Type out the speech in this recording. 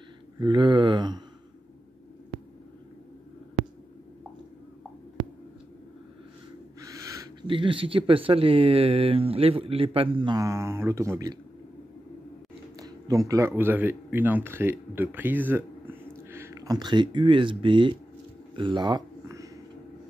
Le diagnostiquer pas ça les pannes dans l'automobile. Donc là, vous avez une entrée de prise, entrée USB là.